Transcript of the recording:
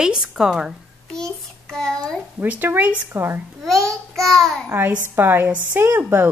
Race car. Race car. Where's the race car? Race car. I spy a sailboat.